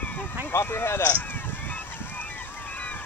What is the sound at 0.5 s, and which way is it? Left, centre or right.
Speech, left.